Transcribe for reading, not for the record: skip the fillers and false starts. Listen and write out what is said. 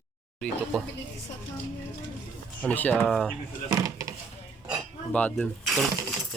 Dito ko. Ano siya? Badem. Turk.